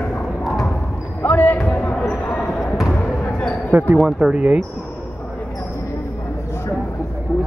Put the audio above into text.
51-38.